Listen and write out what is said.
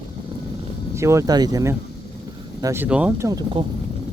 10월달이 되면 날씨도 엄청 좋고.